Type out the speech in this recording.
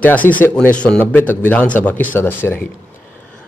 से 1990 तक विधानसभा की सदस्य रही।